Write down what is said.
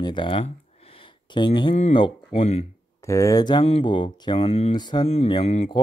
갱행록운 대장부 견선명고.